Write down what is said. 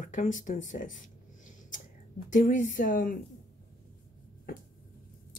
Circumstances. There is.